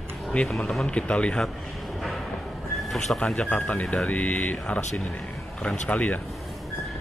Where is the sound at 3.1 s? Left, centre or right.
Centre.